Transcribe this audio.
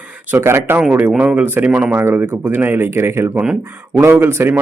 So கரெக்டாக உங்களுடைய உணவுகள் செரிமானம் ஆகிறதுக்கு புதினா இலைக்கீரை ஹெல்ப் பண்ணும். உணவுகள் செரிமானம்.